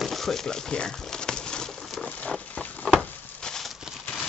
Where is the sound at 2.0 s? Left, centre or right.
Left.